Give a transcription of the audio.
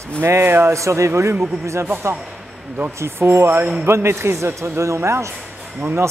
Mais sur des volumes beaucoup plus importants. Donc il faut une bonne maîtrise de nos marges. Donc dans